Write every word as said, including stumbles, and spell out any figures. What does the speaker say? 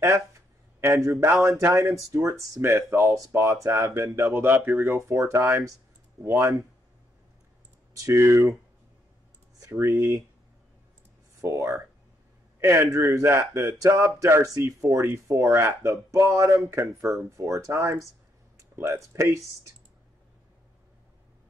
F, Andrew Ballantyne, and Stuart Smith. All spots have been doubled up. Here we go four times. One, two, three, four. Andrew's at the top, Darcy forty-four at the bottom. Confirm four times. Let's paste.